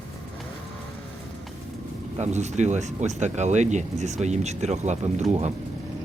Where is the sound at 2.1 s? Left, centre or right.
Right.